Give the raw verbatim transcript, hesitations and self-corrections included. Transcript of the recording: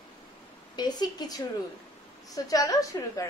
Basic কিছু rule. So চলো শুরু করা।